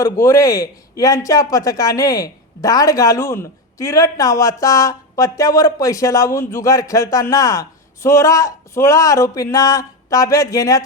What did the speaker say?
गोरे यांच्या पथकाने धाड घालून तिरट नावाचा पत्त्यावर पैसे लावून जुगार खेळताना 16 आरोपींना ताब्यात घेण्यात.